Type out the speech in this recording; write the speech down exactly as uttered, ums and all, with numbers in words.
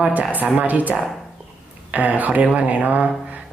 ก็จะสามารถที่จะ อ่าเขาเรียกว่าไงเนาะ